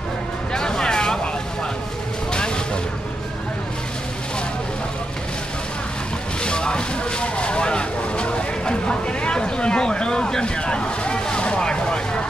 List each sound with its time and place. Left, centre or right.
0.5 s a sound: centre
2.3 s vehicle: centre
6.4 s vehicle: centre